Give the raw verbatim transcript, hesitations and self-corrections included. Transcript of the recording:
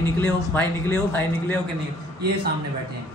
निकले हो भाई, निकले हो भाई, निकले हो कि नहीं, ये सामने बैठे हैं।